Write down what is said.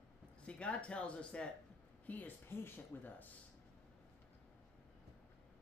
See, God tells us that He is patient with us.